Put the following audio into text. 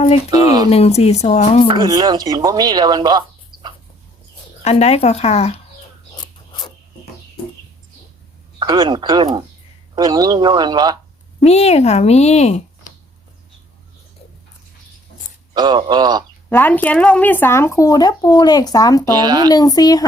านเลขที่ 142 หมู่ ขึ้นเริ่มสิบ่มีแล้วมันบ่ อันใดก็ค่ะ ขึ้นมีอยู่แม่นบ่ มีค่ะ มี เออ เออ หลานเขียนลงมีสามคู่เด้อปู่ เลขสามตัว นี่ละ มี 145